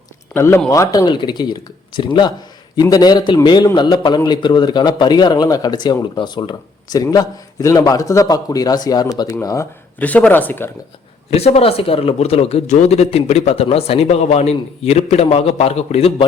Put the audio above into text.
நல்ல மாற்றங்கள் கிடைக்க இருக்கு. சரிங்களா? இந்த நேரத்தில் மேலும் நல்ல பலன்களை பெறுவதற்கான பரிகாரங்களை நான் கடைசியாக உங்களுக்கு நான் சொல்கிறேன். சரிங்களா? இதில் நம்ம அடுத்ததாக பார்க்கக்கூடிய ராசி யாருன்னு பார்த்தீங்கன்னா ரிஷபராசிக்காரங்க. ரிஷபராசிக்காரர்களை பொறுத்தளவுக்கு ஜோதிடத்தின்படி பார்த்தோம்னா சனி பகவானின் இருப்பிடமாக பார்க்கக்கூடியது.